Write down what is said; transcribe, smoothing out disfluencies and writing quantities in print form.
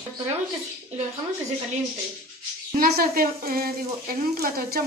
Esperamos que lo dejamos que se caliente. En una sartén, digo, en un plato echamos.